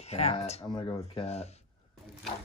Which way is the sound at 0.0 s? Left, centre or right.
Left.